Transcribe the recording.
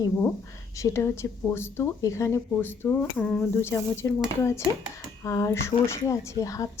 নেব সেটা হচ্ছে পোস্ত। এখানে পোস্ত 2 চামচের মতো আছে, আর সর্ষে আছে হাফ।